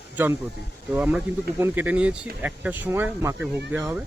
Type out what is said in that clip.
জনপ্রতি। তো আমরা কিন্তু কুপন কেটে নিয়েছি, একটার সময় মাকে ভোগ দেওয়া হবে।